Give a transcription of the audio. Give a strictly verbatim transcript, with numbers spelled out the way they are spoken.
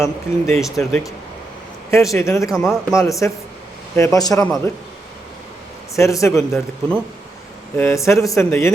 Pilini değiştirdik. Her şeyi denedik ama maalesef e, başaramadık. Servise gönderdik bunu. E, servisten de yeni